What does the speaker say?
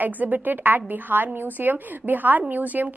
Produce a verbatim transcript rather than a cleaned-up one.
exhibited at Bihar Museum. Bihar Museum.